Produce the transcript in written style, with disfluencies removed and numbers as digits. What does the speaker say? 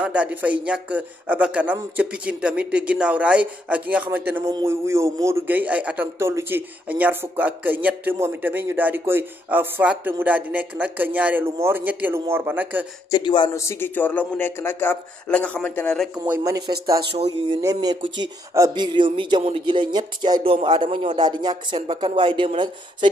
Daal di fay ñàkk bakkanam. Ca Pikine tamit, ginnaaw raay, ki nga xamante ne moom mooy wuyoo Modou Gueye, ay atam toll ci 23, moom itamit ñu daal di koy faat. Mu daal di nekk nag ñaareelu moor. Ñetteelu moor ba nag ca diwaanu Ziguinchor la. Mu nekk nag ab la nga xamante ne rek mooy manifestation yu ñu nemmeeku ci biir réew mi jamono ji la. Ñett ci ay doomu aadama ñoo daal di ñàkk seen bakkan, waaye démb nag.